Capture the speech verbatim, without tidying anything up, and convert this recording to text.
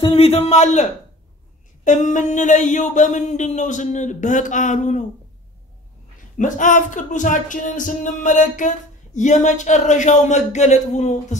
ትንቢትም አለ። የምንለየው በምንድን ነው ስንል በቃሉ ነው። መጽሐፍ ቅዱሳችንን ስንመለከት የመጨረሻው መገለጥ ሆኖ።